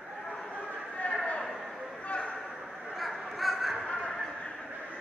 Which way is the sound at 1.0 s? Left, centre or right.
Left.